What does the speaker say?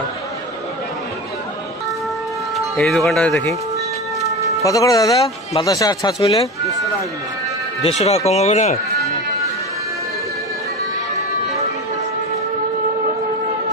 এই দোকানটাতে দেখি কত করে দাদা বাতাসা আর ছাঁচ মিলে? 150 টাকা। কম হবে না?